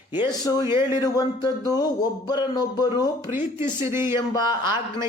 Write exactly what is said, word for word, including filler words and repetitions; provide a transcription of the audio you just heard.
ಯೇಸು ಹೇಳಿರುವಂಥದ್ದು ಒಬ್ಬರನ್ನೊಬ್ಬರು ಪ್ರೀತಿಸಿರಿ ಎಂಬ ಆಜ್ಞೆ.